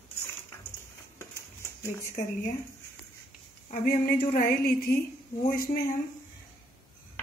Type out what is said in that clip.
Mix कर लिया। अभी हमने जो राई ली थी वो इसमें हम।